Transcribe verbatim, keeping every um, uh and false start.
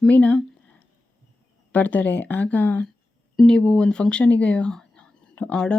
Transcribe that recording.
ಮೀನಾ ಬರ್ತಾರೆ. ಆಗ ನೀವು ಒಂದು ಫಂಕ್ಷನಿಗೆ ಆರ್ಡರ್.